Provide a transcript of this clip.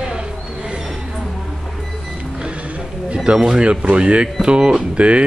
Estamos en el proyecto de